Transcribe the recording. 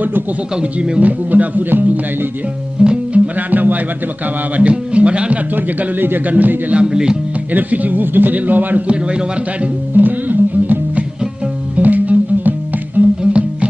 Woni ɗo ko fof kanko jiimi e mum, gummoɗa Fuuta ko tumna e leydi he. Mata annda wawi waddema ka wawa waddema. Mata annda toñde galo leydi e ganndo leydi e laamɗo leydi. Ene firti wufde fetel lowaɗo kure ene wayno wartade ni.